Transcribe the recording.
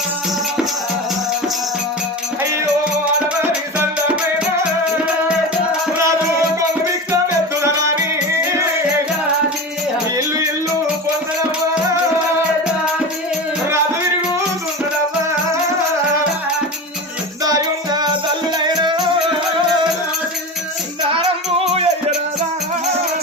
అయ్యో అడవరి సల్లమైన రాజు కొంగిక్ష మెత్తుదనాని ఇల్లు ఇల్లు పొందడమ్మా, రాజు తిరుగుతున్నడమ్మా, దాయున్న తల్లులైనా దారంబు ఎయ్యరాదా.